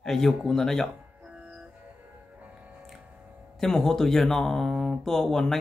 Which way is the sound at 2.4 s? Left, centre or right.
Right.